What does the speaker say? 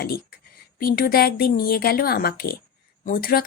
মালিক। পিন্টুদা একদিন নিয়ে গেল আমাকে। মথুরা।